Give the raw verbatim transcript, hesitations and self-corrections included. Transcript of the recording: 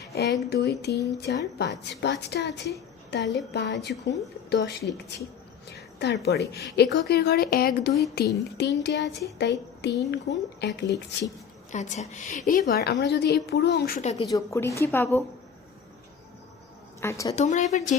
এক, দুই, তিন, চার, পাঁচ, পাঁচটা আছে, তাহলে পাঁচ গুণ দশ লিখছি। তারপরে এককের ঘরে এক, দুই, তিন, তিনটে আছে, তাই তিন গুণ এক লিখছি। আচ্ছা, এবার আমরা যদি এই পুরো অংশটাকে যোগ করি কি পাবো? আচ্ছা, তোমরা এবার যে